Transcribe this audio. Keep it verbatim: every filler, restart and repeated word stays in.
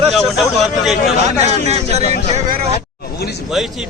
ఉన్నప్పుడు వర్క్ చేసినాము. వైసీపీ.